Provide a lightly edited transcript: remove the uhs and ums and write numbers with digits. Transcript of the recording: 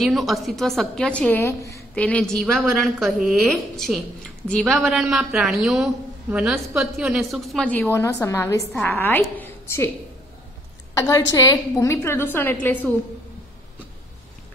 જીવનું અસ્તિત્વ શક્ય છે તેને જીવાવરણ કહે છે. જીવાવરણમાં પ્રાણીઓ, વનસ્પતિઓ અને સૂક્ષ્મજીવોનો સમાવેશ થાય છે. આગળ છે, ભૂમિ પ્રદૂષણ એટલે શું?